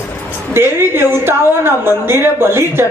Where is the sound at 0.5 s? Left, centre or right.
Right.